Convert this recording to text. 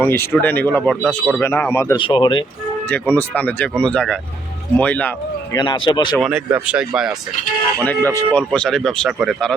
Student এগুলো বরদাস্ত করবে না। আমাদের শহরে যে কোনো স্থানে যে কোনো জায়গায় মহিলা, এখানে আশেপাশে অনেক ব্যবসায়িক ভাই আছে, অনেক ব্যবসা অল্পসারি ব্যবসা করে তারা।